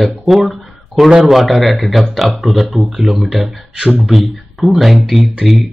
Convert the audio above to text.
The colder water at a depth up to the 2 km should be 293.